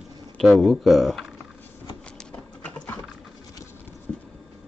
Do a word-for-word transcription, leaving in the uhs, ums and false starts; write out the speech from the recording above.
Dawuka.